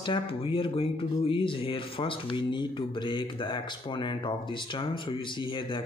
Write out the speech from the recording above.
Step we are going to do is, here first we need to break the exponent of this term. So you see here the